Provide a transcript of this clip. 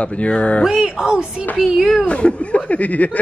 Up in your... Wait, oh, CPU. Yeah.